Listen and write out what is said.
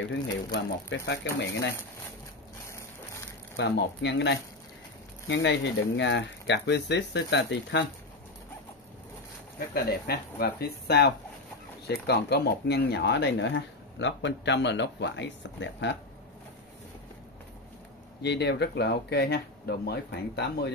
Thương hiệu và một cái khóa kéo miệng ở đây và một ngăn ở đây. Ngăn đây thì đựng card visit, giấy tờ tùy thân, rất là đẹp ha. Và phía sau sẽ còn có một ngăn nhỏ ở đây nữa ha. Lót bên trong là lót vải sạch đẹp hết. Dây đeo rất là ok ha. Độ mới khoảng 80.